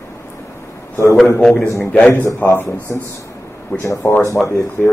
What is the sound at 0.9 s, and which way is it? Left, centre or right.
Speech, left.